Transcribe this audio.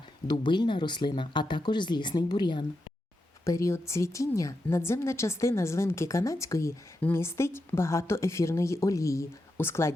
дубильна рослина, а також злісний бур'ян. В період цвітіння надземна частина злинки канадської містить багато ефірної олії, у складі.